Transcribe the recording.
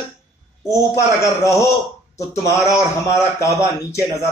ऊपर अगर रहो तो तुम्हारा और हमारा काबा नीचे नजर।